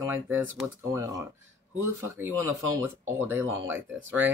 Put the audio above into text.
Like this? What's going on? Who the fuck are you on the phone with all day long like this, right?